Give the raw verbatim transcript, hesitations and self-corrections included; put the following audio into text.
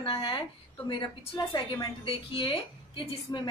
है तो मेरा पिछला सेगमेंट देखिए कि जिसमें।